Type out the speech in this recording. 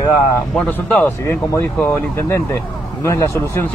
Da un buen resultado, si bien como dijo el intendente, no es la solución.